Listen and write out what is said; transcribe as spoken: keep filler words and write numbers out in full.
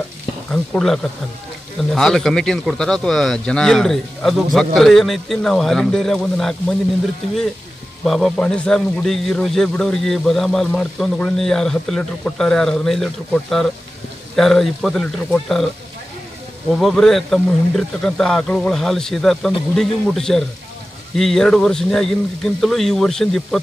ಹಂಗೆ ಕೊಡ್ಲಾಕತ್ತಾನ. ನನ್ನ ಹಾಲು ಕಮಿಟಿಯಿಂದ ಕೊಡ್ತಾರ ಅಥವಾ ಜನ? ಇಲ್ರಿ, ಅದು ಭಕ್ತರು ಏನೈತಿ, ನಾವು ಹಾಲಿನ ಡೈರಿಯಾಗ ಒಂದು ನಾಲ್ಕು ಮಂದಿ ನಿಂದಿರ್ತೀವಿ. ಬಾಬಾ ಪಾಣಿ ಸಾಹೇಬ್ನ ಗುಡಿಗೆ ರೋಜೆ ಬಿಡೋರಿಗೆ ಬದಾಮ್ ಹಾಲು ಮಾಡ್ತೀವಿ ಅಂದ್ಕೊಳ್ಳಿ, ಯಾರು ಹತ್ತು ಲೀಟ್ರ್ ಕೊಟ್ಟಾರ, ಯಾರು ಹದಿನೈದು ಲೀಟ್ರ್ ಕೊಟ್ಟಾರ, ಯಾರು ಇಪ್ಪತ್ತು ಲೀಟ್ರ್ ಕೊಟ್ಟಾರ. ಒಬ್ಬೊಬ್ಬರೇ ತಮ್ಮ ಹಿಂಡಿರ್ತಕ್ಕಂಥ ಆಕಳುಗಳ ಹಾಲು ಸೀದಾ ತಂದು ಗುಡಿಗೆ ಮುಟ್ಟಿಸ್ಯಾರ. ಈ ಎರಡು ವರ್ಷನ್ಯಾಗಿನ್ಕಿಂತಲೂ ಈ ವರ್ಷದಿಂದ ಇಪ್ಪತ್ತು.